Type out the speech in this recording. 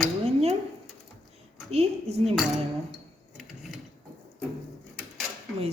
Живлення і знімаємо. Ми